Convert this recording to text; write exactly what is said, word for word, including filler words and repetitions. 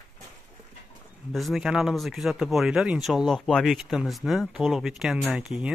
Bizni kanalimizni kuzatib boringlar. Inshaalloh bu obyektimizni to'liq bitgandan keyin.